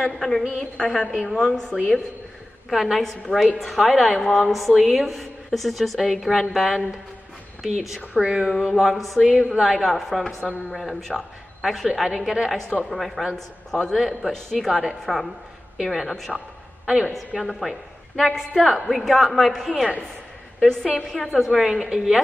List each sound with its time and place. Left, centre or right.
0.0 s a woman's voice: centre
2.7 s a woman's voice: centre
8.1 s speech: right
8.5 s a woman's voice: centre
9.6 s a woman's voice: centre
10.2 s speech: centre
10.7 s a woman's voice: centre
13.9 s a woman's voice: centre
16.8 s a woman's voice: centre
17.4 s a woman's voice: centre
21.3 s a woman's voice: centre
21.6 s a woman's voice: centre